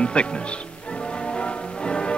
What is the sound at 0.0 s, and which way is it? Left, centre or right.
Speech, left.